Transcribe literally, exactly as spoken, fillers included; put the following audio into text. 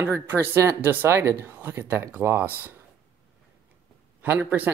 hundred percent decided. Look at that gloss. hundred percent.